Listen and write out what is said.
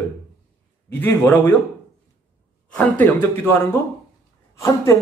믿음이 뭐라고요? 한때 영접 기도하는 거? 한때.